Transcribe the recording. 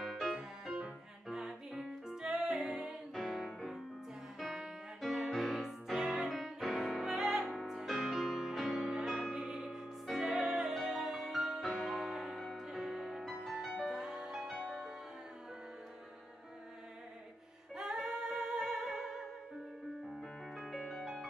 Daddy and Mammy stand, with Daddy and Mammy stand, with Daddy and Mammy standing by.